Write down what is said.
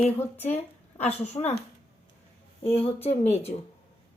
এ হচ্ছে, আসো শোনা, এ হচ্ছে মেজো।